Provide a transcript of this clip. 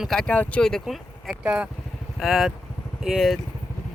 কাটা হচ্ছে, ওই দেখুন একটা।